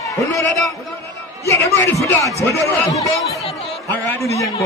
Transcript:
You know that? Yeah, they're ready for dance. You know the Rifle Bounce? All right, I do the young.